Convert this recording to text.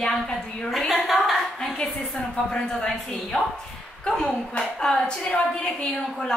Bianca, do you real? Anche se sono un po' abbronzata anche io. Comunque, ci tenevo a dire che io non collaboro.